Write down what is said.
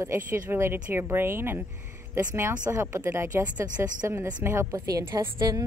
With issues related to your brain, and this may also help with the digestive system, and this may help with the intestines.